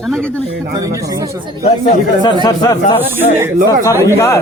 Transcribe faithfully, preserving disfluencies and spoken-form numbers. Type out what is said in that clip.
Sir sir sir sir sir ಈಗ.